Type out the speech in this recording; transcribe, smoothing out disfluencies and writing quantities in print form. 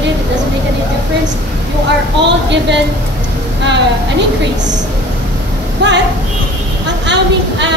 It doesn't make any difference. You are all given an increase. But ang aming